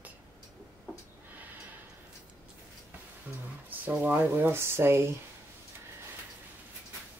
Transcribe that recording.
So I will say.